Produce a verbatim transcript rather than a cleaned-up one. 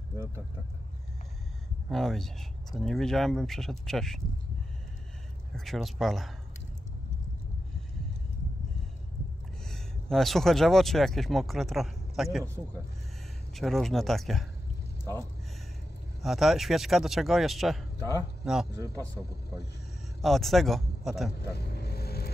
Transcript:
No tak, tak. No widzisz, to nie wiedziałem, bym przyszedł wcześniej. Jak się rozpala. No ale suche drzewo, czy jakieś mokre trochę? Takie? No, suche. Czy różne takie? Ta? A ta świeczka do czego jeszcze? Ta? No. Żeby pasał podpalić. A od tego? Potem. Tak, tak.